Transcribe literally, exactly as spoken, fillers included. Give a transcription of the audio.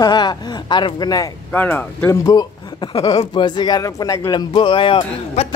Arep kena kono glembuk. Bos iki arep kena glembuk ayo.